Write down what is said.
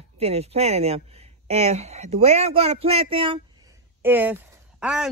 Finish planting them. And the way I'm going to plant them is I'm